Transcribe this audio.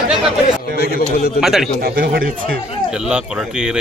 ಮಾತಾಡಿ. ಎಲ್ಲ ಕೊರಟಗೆರೆ.